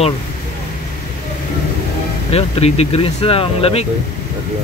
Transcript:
Ayun, 3 degrees na ang lamig. Okay.